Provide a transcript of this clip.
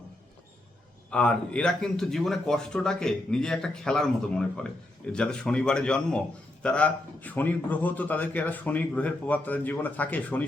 আর এরা কিন্তু জীবনে কষ্টটাকে নিজে একটা খেলার মতো মনে করে। যাদের শনিবারে জন্ম, তারা শনি গ্রহ তো তাদেরকে, এরা শনি গ্রহের প্রভাব তাদের জীবনে থাকে। শনি।